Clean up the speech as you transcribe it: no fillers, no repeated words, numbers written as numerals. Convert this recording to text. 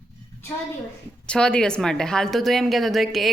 6 દિવસ. 6 દિવસ માટે. હાલ તો તું એમ કહેતો હતો કે.